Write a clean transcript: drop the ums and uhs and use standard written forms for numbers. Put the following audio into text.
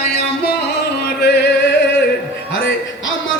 আমারে, আরে আমার।